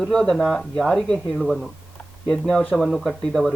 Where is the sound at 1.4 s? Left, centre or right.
Centre.